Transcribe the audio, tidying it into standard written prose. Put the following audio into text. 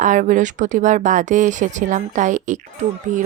আর বৃহস্পতিবার বাদে এসেছিলাম, তাই একটু ভিড়।